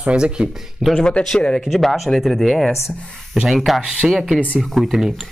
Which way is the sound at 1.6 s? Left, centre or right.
Centre.